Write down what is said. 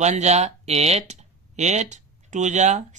1 जा 8, 8 2 जा।